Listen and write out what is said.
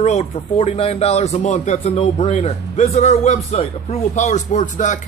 Road for $49 a month. That's a no-brainer. Visit our website, approvalpowersports.com.